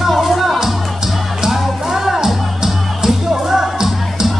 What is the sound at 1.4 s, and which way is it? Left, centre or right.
Music, centre.